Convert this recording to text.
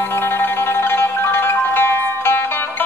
(no speech)